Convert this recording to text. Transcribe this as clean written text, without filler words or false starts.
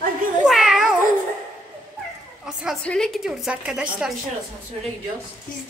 Wow. Asansörle gidiyoruz arkadaşlar. Arkadaşlar, asansörle gidiyoruz. Biz.